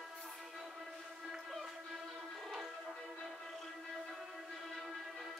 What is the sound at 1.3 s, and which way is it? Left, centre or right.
Music, centre.